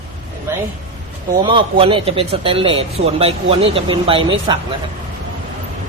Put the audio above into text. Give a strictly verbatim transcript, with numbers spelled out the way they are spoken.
เห็นไหมตัวหม้อกวนเนี่ยจะเป็นสแตนเลสส่วนใบกวนนี่จะเป็นใบไม้สักนะฮะ